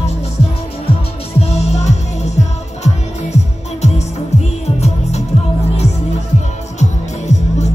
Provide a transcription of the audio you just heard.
Eigentlich nur wir, ansonsten brauch ich's nicht.